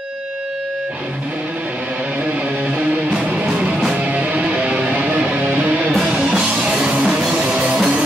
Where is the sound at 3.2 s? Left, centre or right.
Right.